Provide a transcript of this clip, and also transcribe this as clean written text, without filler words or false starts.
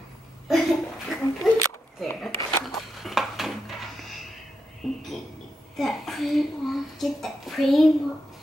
There. Get that cream off. Get that cream off.